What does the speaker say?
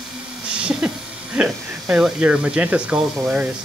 Your magenta skull is hilarious.